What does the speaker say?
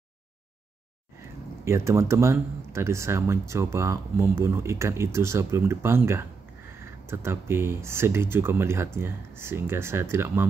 Ya teman-teman, tadi saya mencoba membunuh ikan itu sebelum dipanggang, tetapi sedih juga melihatnya sehingga saya tidak mampu.